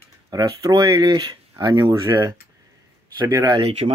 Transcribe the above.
Расстроились, они уже собирали чемодан.